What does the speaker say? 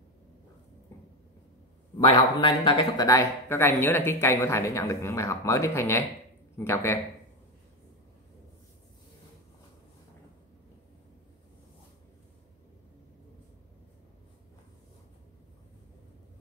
Bài học hôm nay chúng ta kết thúc tại đây. Các em nhớ đăng ký kênh của thầy để nhận được những bài học mới tiếp theo nhé. Xin chào các em.